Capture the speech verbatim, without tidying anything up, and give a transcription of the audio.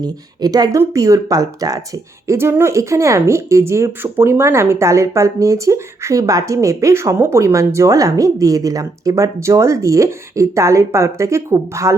এটা একদম পিওর পাল্পটা আছে। এজন্য এখানে আমি এই যে পরিমাণ আমি তালের পাল্প নিয়েছি সেই বাটি মেপে সম পরিমাণ জল আমি দিয়ে দিলাম। এবার জল দিয়ে এই তালের পাল্পটাকে খুব ভালো।